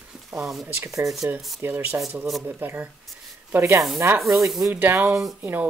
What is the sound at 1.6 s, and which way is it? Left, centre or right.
Speech, right.